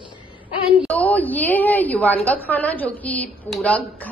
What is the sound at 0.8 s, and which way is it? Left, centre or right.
A woman's voice, centre.